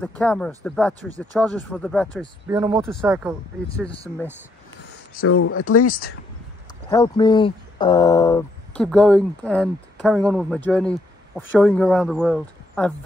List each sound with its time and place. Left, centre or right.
0.0 s speech: centre
5.2 s speech: left
5.9 s speech: left
6.9 s speech: centre